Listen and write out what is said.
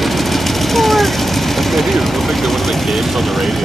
4. He was listening to one of the games on the radio.